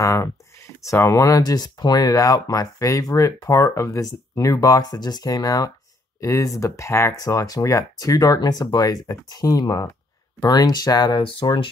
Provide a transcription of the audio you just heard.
Time. So I want to just point it out. My favorite part of this new box that just came out is the pack selection. We got two Darkness Ablaze, a Team Up, Burning Shadows, Sword and